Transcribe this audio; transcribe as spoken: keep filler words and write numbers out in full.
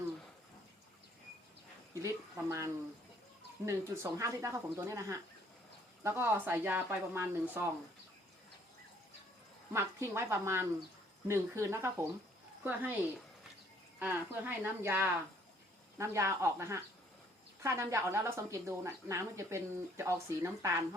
กี่ลิตรประมาณ หนึ่งจุดสองห้า ลิตรนะครับผมตัวนี้นะฮะ แล้วก็ใส่ยาไปประมาณหนึ่งซอง หมักทิ้งไว้ประมาณหนึ่งคืนนะครับผมเพื่อให้ อ่าเพื่อให้น้ำยา น้ำยาออกนะฮะ ถ้าน้ำยาออกแล้วเราสังเกตดูนะน้ำมันจะเป็นจะออกสีน้ำตาล